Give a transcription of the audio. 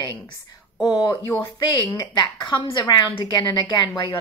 Or your thing that comes around again and again where you're